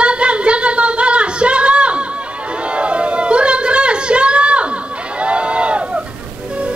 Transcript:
Belakang jangan mau kalah. Shalom. Kurang keras, shalom.